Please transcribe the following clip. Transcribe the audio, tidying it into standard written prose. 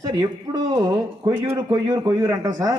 Sir ఎప్పుడు కొయ్యూరు కొయ్యూరు కొయ్యూరు అంటారు sir.